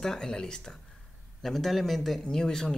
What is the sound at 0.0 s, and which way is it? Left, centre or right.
Speech, centre.